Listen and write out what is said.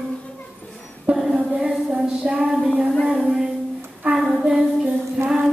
But I know there's sunshine beyond that rain. I know there's good times.